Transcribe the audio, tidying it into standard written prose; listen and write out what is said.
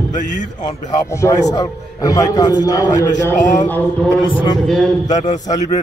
The Eid on behalf of myself and my constituents. I wish all the Muslims that are celebrating.